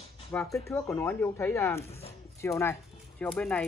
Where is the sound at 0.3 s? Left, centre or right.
Centre.